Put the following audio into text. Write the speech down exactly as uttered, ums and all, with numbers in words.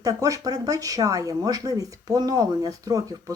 Також передбачає можливість поновлення строків.